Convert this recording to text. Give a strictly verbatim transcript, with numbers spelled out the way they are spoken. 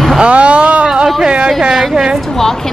Oh, okay, okay, okay. To walk in.